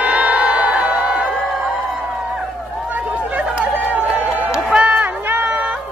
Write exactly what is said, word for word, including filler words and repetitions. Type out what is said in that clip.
오빠 조심해서 가세요. 오빠 안녕.